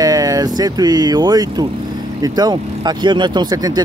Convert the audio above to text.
108. Então, aqui nós estamos 72.